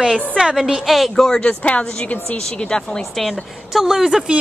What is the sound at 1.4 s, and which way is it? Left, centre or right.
Speech, left.